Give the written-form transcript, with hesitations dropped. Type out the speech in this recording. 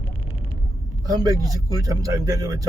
329.3 되겠죠.